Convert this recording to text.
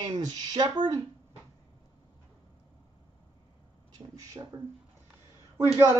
James Sheppard. James Sheppard. We've got